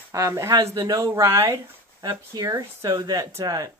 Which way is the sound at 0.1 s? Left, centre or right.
Right.